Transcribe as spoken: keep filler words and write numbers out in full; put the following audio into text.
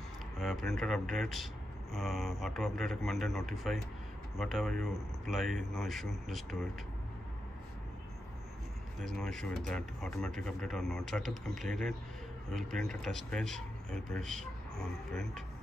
Uh, printer updates, uh, auto update recommended, notify, whatever you apply, no issue, just do it. There's no issue with that, automatic update or not. Setup completed. I will print a test page. I will press on print.